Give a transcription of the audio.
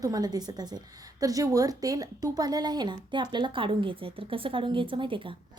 तुम्हाला दिसत असेल. तर जे वर तेल तूप आलेलं आहे ना, ते आपल्याला काढून घ्यायचं आहे. तर कसं काढून घ्यायचं माहिती आहे का?